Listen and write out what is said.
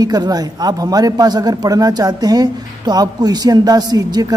करना है। आप हमारे पास अगर पढ़ना चाहते हैं तो आपको इसी अंदाज से हिज्जे।